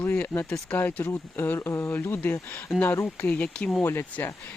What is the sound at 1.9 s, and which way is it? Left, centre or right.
Speech, left.